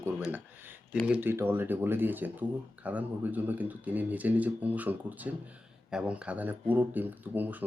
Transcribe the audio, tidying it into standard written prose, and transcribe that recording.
করবে না। তিনি কিন্তু এটা অলরেডি বলে দিয়েছেন। তো খাদান মুভির জন্য কিন্তু তিনি নিজে নিজে প্রমোশন করছেন এবং খাদানের পুরো টিম কিন্তু প্রমোশন।